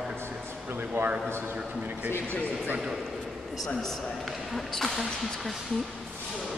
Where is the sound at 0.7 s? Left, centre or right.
Right.